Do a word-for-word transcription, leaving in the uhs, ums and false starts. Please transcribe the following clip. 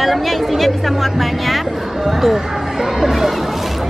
Dalamnya isinya bisa muat banyak. Tuh.